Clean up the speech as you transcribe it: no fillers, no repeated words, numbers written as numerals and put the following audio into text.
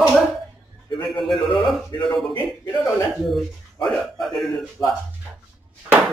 Olha,